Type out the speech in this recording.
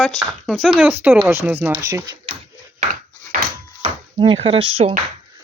Ну, це неосторожно, значить. Не хорошо.